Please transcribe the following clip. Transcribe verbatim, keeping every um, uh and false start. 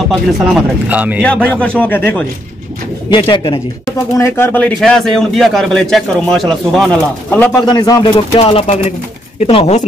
पाक ने सलामत रखे। आमीन। यह भाइयों का शौक है, देखो जी, ये चेक करें जी। तो उन्हें कर भले दिखाया से उन दिया कर भले चेक करो, माशाअल्लाह सुभान अल्लाह। अल्लाह पाक दा निजाम देखो, क्या अल्लाह पाक ने इतना हुस्न।